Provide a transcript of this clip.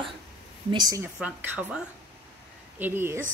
Missing a front cover. It is.